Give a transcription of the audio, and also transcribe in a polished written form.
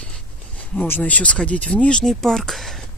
Можно еще сходить в Нижний парк.